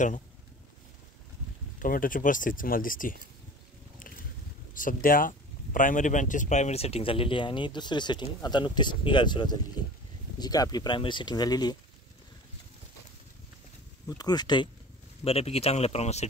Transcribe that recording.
मित्रांनो, टोमॅटोची परिस्थिती तुम्हाला दिसते. सध्या primary branches primary setting झालेली आहे आणि दुसरी सेटिंग आता नुकतीच निघायला सुरुवात झालेली आहे. जी काय आपली प्रायमरी सेटिंग झालेली आहे, उत्कृष्ट आहे, बऱ्यापैकी चांगल्या प्रमाणात.